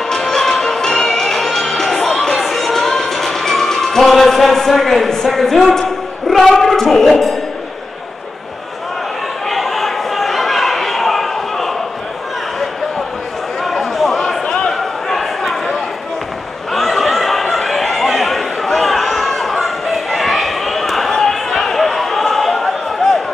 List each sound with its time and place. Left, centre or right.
0.1 s music: centre
1.7 s crowd: centre
2.3 s music: centre
9.5 s a sound: centre
13.7 s a sound: centre
16.7 s chatter: centre